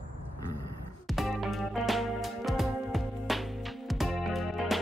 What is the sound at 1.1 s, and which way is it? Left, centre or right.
Music, centre.